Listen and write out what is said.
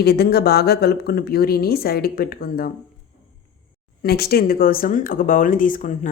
ఈ విధంగా బాగా కలుపుకున్న ప్యూరీని సైడ్కి పెట్టుకుందాం. నెక్స్ట్ ఇందుకోసం ఒక బౌల్ని తీసుకుంటున్నాను.